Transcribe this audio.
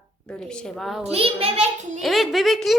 Böyle bir şey var. Bebekliyim bebekliğim. Evet, bebekliğim.